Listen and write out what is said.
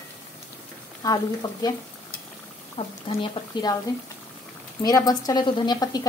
आलू भी पक गया। अब धनिया पत्ती डाल दें। मेरा बस चले तो धनिया पत्ती।